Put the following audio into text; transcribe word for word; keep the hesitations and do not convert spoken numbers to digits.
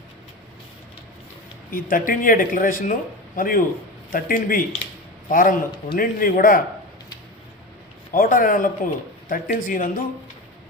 ఈ థర్టీన్ ఏ డిక్లరేషన్ను మరియు thirteen B ఫారంను రెండింటినీ కూడా outer envelope thirteen C నందు.